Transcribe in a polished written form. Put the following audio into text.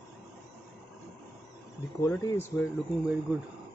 The quality is looking very good.